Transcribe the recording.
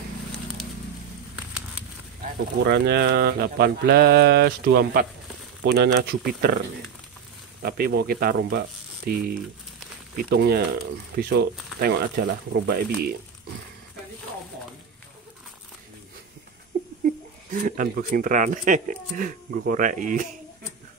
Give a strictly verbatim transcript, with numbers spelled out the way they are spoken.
Ukurannya delapan belas dua puluh empat, punyanya Jupiter. Tapi mau kita rombak di pitungnya besok, tengok aja lah rombak piye. Unboxing teraneh, gue koreki.